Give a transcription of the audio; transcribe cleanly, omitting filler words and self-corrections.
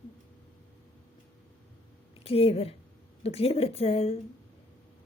Клевер. Ну, клевер — це.